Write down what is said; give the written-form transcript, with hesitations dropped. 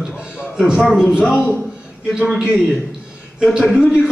Фармузал и другие. Это люди,